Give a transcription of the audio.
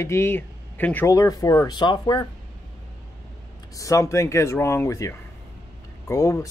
PID controller for software, something is wrong with you. Go